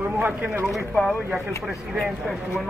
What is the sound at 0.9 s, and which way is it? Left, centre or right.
Speech, centre.